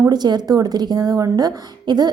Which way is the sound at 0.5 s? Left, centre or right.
Right.